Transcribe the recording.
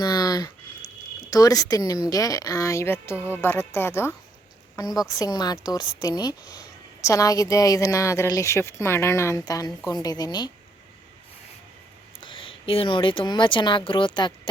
ತೋರಿಸ್ತೀನಿ ನಿಮಗೆ. ಇವತ್ತು ಬರುತ್ತೆ ಅದು, ಅನ್ಬಾಕ್ಸಿಂಗ್ ಮಾಡಿ ತೋರಿಸ್ತೀನಿ. ಚೆನ್ನಾಗಿದೆ. ಇದನ್ನು ಅದರಲ್ಲಿ ಶಿಫ್ಟ್ ಮಾಡೋಣ ಅಂತ ಅಂದ್ಕೊಂಡಿದ್ದೀನಿ. ಇದು ನೋಡಿ, ತುಂಬ ಚೆನ್ನಾಗಿ ಗ್ರೋತ್ ಆಗ್ತಾ.